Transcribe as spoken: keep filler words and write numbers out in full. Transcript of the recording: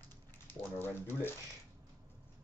Borna Rendulic.